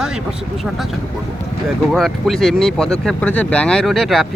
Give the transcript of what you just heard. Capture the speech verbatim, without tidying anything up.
এই প্রসিকিউশনটা চালু করবো। গোঘাট পুলিশ এমনি পদক্ষেপ করেছে, ব্যাঙাই রোডে ট্রাফিক।